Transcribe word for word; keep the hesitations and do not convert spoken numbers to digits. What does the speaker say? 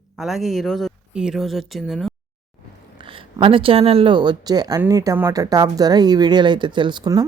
అలాగే ఈరోజు ఈరోజు వచ్చిందను. మన ఛానల్లో వచ్చే అన్ని టమాటా టాప్ ధర ఈ వీడియోలో అయితే తెలుసుకుందాం.